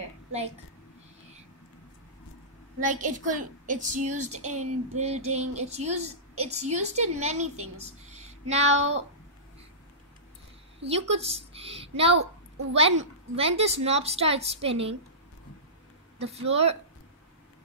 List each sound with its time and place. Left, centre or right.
2.9 s a child's voice: right
7.4 s a woman's voice: right
7.8 s speech: centre
10.8 s a woman's voice: centre
16.3 s a woman's voice: centre